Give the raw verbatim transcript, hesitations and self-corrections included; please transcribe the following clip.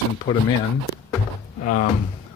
And put them in. Um,